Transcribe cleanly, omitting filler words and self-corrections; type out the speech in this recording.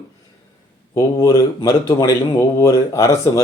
ஒவ்வொரு மருத்துவமனையிலும் ஒவ்வொரு அரசு.